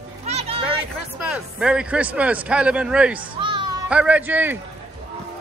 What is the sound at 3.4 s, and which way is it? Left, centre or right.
Music, centre.